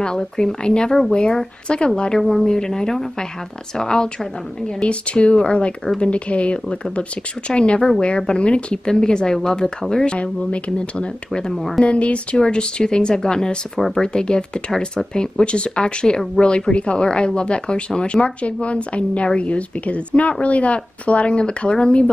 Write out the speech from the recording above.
Matte lip cream I never wear. It's like a lighter warm nude, and I don't know if I have that, so I'll try that one again. These two are like Urban Decay liquid lipsticks, which I never wear, but I'm gonna keep them because I love the colors. I will make a mental note to wear them more. And then these two are just two things I've gotten at a Sephora birthday gift. The Tarteist lip paint, which is actually a really pretty color. I love that color so much. Marc Jacobs ones I never use because it's not really that flattering of a color on me, but